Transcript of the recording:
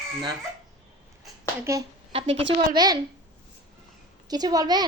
না। ওকে, আপনি কিছু বলবেন? কিছু বলবেন?